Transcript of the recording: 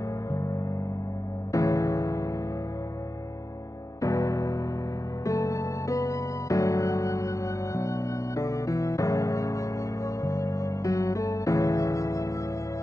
(no speech)